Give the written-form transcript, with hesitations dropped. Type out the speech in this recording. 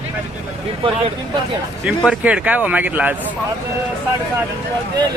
पिंपरखेड. काय भाव मागितला आज?